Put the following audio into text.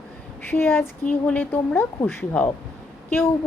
সে আজ কি হলে তোমরা খুশি হও? কেউ।